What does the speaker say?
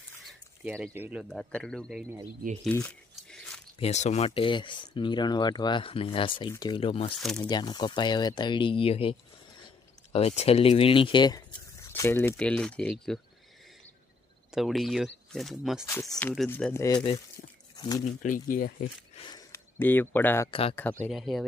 ત્યારે જોઈ લો, દાતરડું લઈને આવી ગઈ હી ભેંસો માટે નિરણ વાટવા. અને આ સાઈડ જોઈ લો, મસ્ત મજાનો કપાય હવે તળી ગયો છે. હવે છેલ્લી વીણી છે, છેલ્લી પેલી જે ગયો તવડી ગયો અને મસ્ત સૂરજ દાદા હવે નીકળી ગયા છે. બે પડા આખા આખા ભર્યા છે હવે.